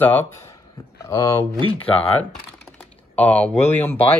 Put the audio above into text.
Up, we got William.